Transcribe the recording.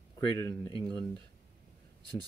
Created in England since